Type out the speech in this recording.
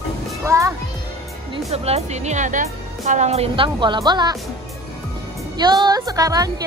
Wah, di sebelah sini ada palang rintang bola-bola. Yuk, sekarang.